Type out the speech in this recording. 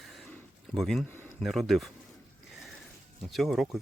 Бо він не родив. Цього року.